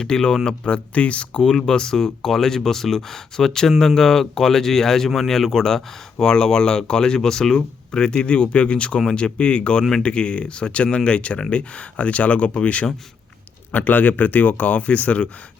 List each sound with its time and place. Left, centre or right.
0.0 s speech: centre
1.4 s speech: centre
13.7 s speech: left